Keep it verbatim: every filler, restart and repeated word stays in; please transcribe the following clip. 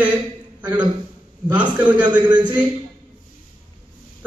అక్కడ భాస్కర్ గారి దగ్గర నుంచి.